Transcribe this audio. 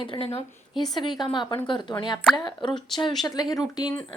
मैत्रिणींनो, ही सगळी कामं आपण करतो आणि आपल्या रोजच्या आयुष्यातलं हे रुटीन.